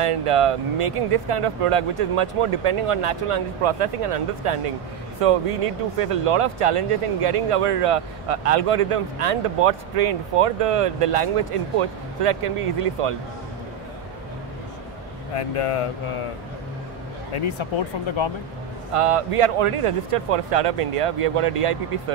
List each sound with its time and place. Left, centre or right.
0.0 s speech: right
15.3 s speech: left
17.3 s speech: left
18.9 s speech: right